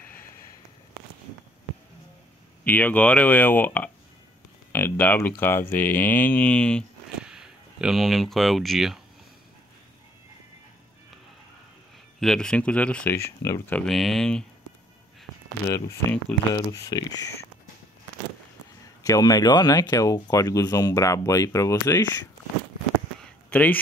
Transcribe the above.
E agora é o WKVN. Eu não lembro qual é o dia. 0506. WKVN 0506. Que é o melhor, né? Que é o códigozão brabo aí pra vocês. 3.